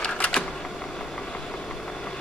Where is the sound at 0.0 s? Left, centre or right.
Left.